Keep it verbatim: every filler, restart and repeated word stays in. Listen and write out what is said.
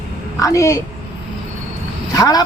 आणि झाडा।